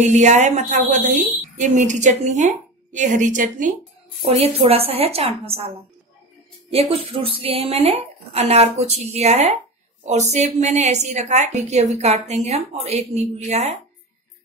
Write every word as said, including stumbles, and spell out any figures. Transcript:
लिया है मथा हुआ दही, ये मीठी चटनी है, ये हरी चटनी और ये थोड़ा सा है चाट मसाला। ये कुछ फ्रूट्स लिए हैं मैंने, अनार को छील लिया है और सेब मैंने ऐसे ही रखा है क्योंकि अभी काट देंगे हम। और एक नींबू लिया है।